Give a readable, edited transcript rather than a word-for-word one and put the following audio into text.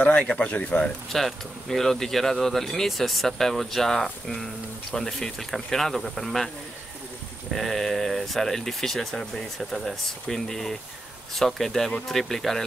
Sarai capace di fare? Certo, io l'ho dichiarato dall'inizio e sapevo già quando è finito il campionato che per me il difficile sarebbe iniziato adesso, quindi so che devo triplicare.